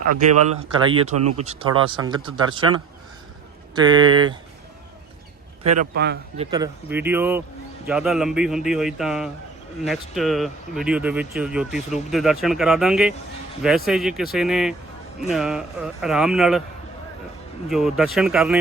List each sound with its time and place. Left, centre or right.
0.0 s speech: right
0.7 s speech: centre
1.1 s speech: right
1.4 s speech: centre
3.8 s speech: centre
5.8 s speech: right
6.4 s speech: centre
17.7 s speech: centre